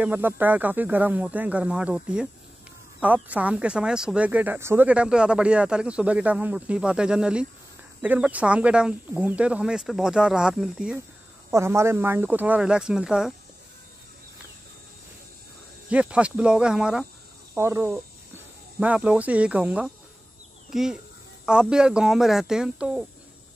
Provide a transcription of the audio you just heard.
मतलब पैर काफ़ी गर्म होते हैं, गर्माहट होती है। आप शाम के समय, सुबह के टाइम तो ज़्यादा बढ़िया रहता है, लेकिन सुबह के टाइम हम उठ नहीं पाते हैं जनरली, लेकिन बट शाम के टाइम घूमते हैं तो हमें इस पर बहुत ज़्यादा राहत मिलती है और हमारे माइंड को थोड़ा रिलैक्स मिलता है। ये फर्स्ट ब्लॉग है हमारा और मैं आप लोगों से ये कहूँगा कि आप भी अगर गांव में रहते हैं तो।